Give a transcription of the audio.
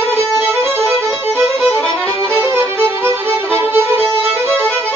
(no speech)